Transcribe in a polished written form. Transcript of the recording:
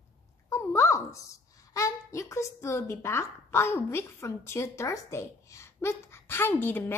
A month! And you could still be back by a week from Thursday. But time didn't.